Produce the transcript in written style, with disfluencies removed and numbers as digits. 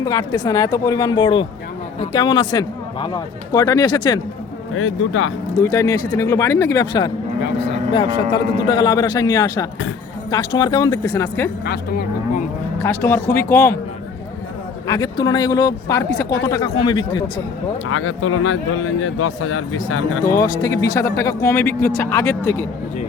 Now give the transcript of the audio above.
কাটতেছে না, এত পরিমাণ বড়। কেমন আছেন? ভালো আছে। কয়টা নিয়ে এসেছেন? এই দুটা। দুইটাই নিয়ে এসেছেন। এগুলো বাড়ির নাকি ব্যবসার? ব্যবসা। ব্যবসা, তাহলে তো 2 টাকা লাভের আশায় নিয়ে আসা। কাস্টমার কেমন দেখতেছেন আজকে? কাস্টমার খুব কম। কাস্টমার খুবই কম। আগের তুলনায় এগুলো পার পিসে কত টাকা কমে বিক্রি হচ্ছে? আগের তুলনায় ধরলেন যে 10,000 20,000 করে। 10 থেকে 20 হাজার টাকা কমে বিক্রি হচ্ছে আগের থেকে। জি।